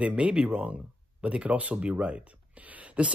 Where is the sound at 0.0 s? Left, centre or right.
Right.